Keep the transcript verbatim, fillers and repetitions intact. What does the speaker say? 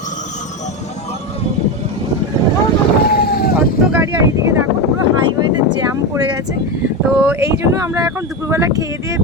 কত গাড়ি, আর এইদিকে দেখো পুরো হাইওয়েতে জ্যাম পড়ে গেছে। তো এই জন্য আমরা এখন দুপুরবেলা খেয়ে দিয়ে।